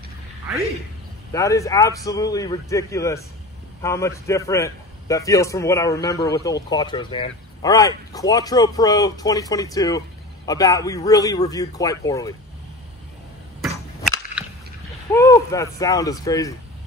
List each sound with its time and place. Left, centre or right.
1.3 s a man's voice: centre
13.6 s whip: centre
15.1 s a man's voice: centre